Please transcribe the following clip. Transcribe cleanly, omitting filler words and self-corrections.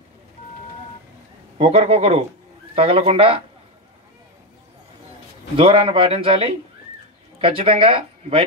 ఒకరికొకరు తగలకుండా దూరాన్ని పాటించాలి. ఖచ్చితంగా బయట.